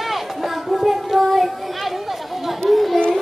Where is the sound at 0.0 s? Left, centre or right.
Centre.